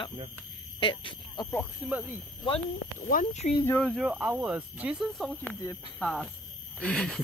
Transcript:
Yeah. At approximately 1300 hours, Jason Song Jun Jie passed.